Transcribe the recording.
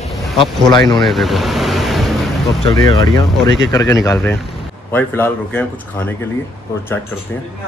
अब खोला इन्होंने देखो, तो अब चल रही है गाड़ियाँ और एक एक करके निकाल रहे हैं। भाई फिलहाल रुके हैं कुछ खाने के लिए, तो चेक करते हैं।